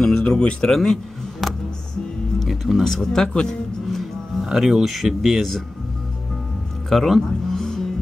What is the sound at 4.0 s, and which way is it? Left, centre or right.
Speech, centre.